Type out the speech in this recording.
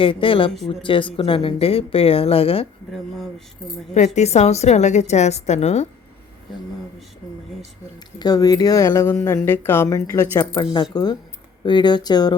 అయితే ఇలా పూజ చేసుకున్నానండి. అలాగా ప్రతి సంవత్సరం అలాగే చేస్తాను. ఇంకా వీడియో ఎలా ఉందండి కామెంట్లో చెప్పండి నాకు. వీడియో చివరి.